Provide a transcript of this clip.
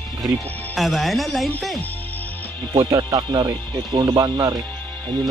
घरी अब आए ना लाइन पे. पोत्यात टाकणार आहे, ते तोंड बांधणार आहे आणि.